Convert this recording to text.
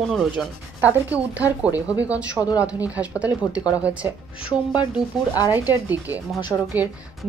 ১৫ জন। তাদেরকে উদ্ধার করে হবিগঞ্জ সদর আধুনিক হাসপাতালে ভর্তি করা হয়েছে। সোমবার দুপুর ২:৩০টার দিকে মহাসড়কের